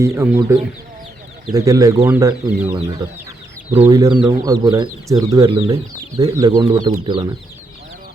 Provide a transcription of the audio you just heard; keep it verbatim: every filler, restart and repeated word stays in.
ഈ അങ്ങോട്ട് ഇതൊക്കെ ലഗോണിന്റെ കുഞ്ഞുങ്ങളാണ് കേട്ടോ. ബ്രോയിലറുണ്ടാവും, അതുപോലെ ചെറുത് വരലുണ്ട്. ഇത് ലഗോണിൽ പെട്ട കുട്ടികളാണ്.